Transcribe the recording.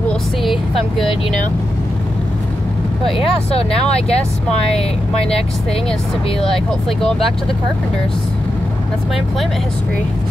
We'll see if I'm good, you know. But yeah, so now I guess my next thing is to be like, hopefully going back to the carpenters. That's my employment history.